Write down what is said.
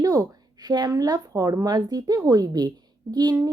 শ্যামলা ফরমাস দিতে হইবে। গিন্নি।